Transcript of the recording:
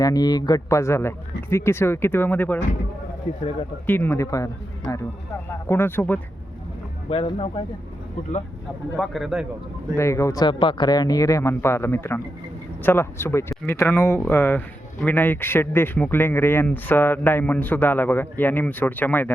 आणि गटपास झालाय. किती वेळामध्ये पळाला? तिसऱ्या गटात. तीनमध्ये पळाला. अरे वा. कोणासोबत? बैलाचं नाव काय ते? कुठला? आपण पाखरे दहीगावचा. दहीगावचा पाखरे आणि रेहमान पाहिला. मित्रांनो, चला, शुभेच्छा. मित्रांनो, विनायक शेठ देशमुख लेंगरे यांचा डायमंड सुद्धा आला बघा या निमसोडच्या मैदानात.